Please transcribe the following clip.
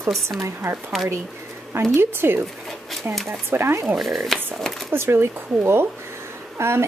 Close to My Heart party on YouTube, and that's what I ordered. So it was really cool.